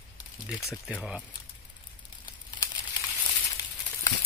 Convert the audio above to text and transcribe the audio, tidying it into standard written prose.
देख सकते हो आप।